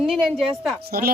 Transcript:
అన్ని నేను చేస్తా.